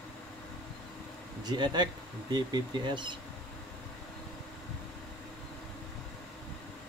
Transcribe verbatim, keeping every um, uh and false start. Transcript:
G eight X B P T S.